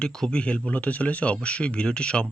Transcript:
খুবই হেল্পফুল হতে চলেছে। অবশ্যই ভিডিওটি।